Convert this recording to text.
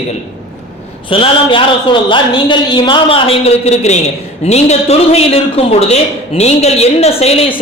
சொன்னாலும் யார் ரசூலுல்லாஹ், நீங்கள் இமாமாக எங்களுக்கு இருக்கிறீங்க, நீங்க தொழுகையில் இருக்கும் பொழுது நீங்கள் என்ன செயலை